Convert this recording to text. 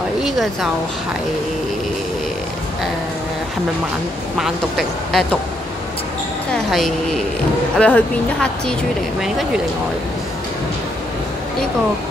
呢個就係咪猛毒定毒？即係咪佢變咗黑蜘蛛定係咩？跟住另外呢個。